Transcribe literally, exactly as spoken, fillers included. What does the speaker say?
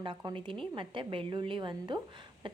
ಹಾಕ್ಕೊಂಡಿದ್ದೀನಿ, ಮತ್ತು ಬೆಳ್ಳುಳ್ಳಿ ಒಂದು.